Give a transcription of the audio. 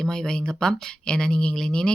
வைங்கப்பா. ஏன்னா நீங்கள் எங்களை நினை.